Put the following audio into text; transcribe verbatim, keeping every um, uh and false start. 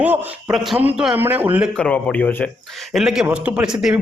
પ્રથમ તો એમણે ઉલ્લેખ કરવા પડ્યો છે. એટલે કે વસ્તુ પરિસ્થિતિ એવી.